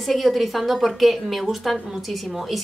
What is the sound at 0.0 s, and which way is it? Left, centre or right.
Speech, centre.